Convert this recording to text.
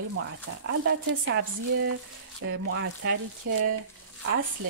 معطر. البته سبزی معطری که اصل.